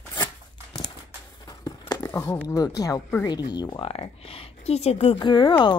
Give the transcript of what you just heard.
Oh, look how pretty you are. She's a good girl.